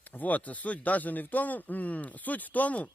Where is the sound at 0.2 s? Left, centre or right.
Left.